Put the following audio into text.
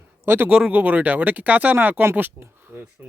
ওই তো গরুর গোবর, ওইটা কি কাঁচা না কম্পোস্ট?